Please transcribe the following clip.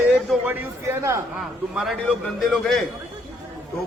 एक जो word use किया है ना, तुम मराठी लोग गंदे लोग हैं। तो।